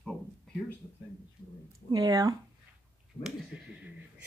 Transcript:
But here's the thing that's really important. Yeah. Omega-6 is really